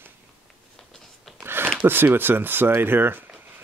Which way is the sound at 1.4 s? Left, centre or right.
Right.